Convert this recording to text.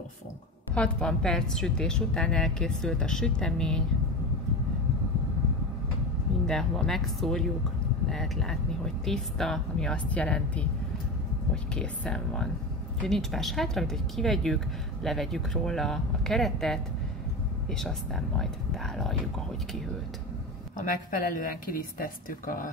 60 perc sütés után elkészült a sütemény. Mindenhova megszórjuk, lehet látni, hogy tiszta, ami azt jelenti, hogy készen van. Úgyhogy nincs más hátra, mint hogy kivegyük, levegyük róla a keretet, és aztán majd tálaljuk, ahogy kihűlt. Ha megfelelően kiliszteztük a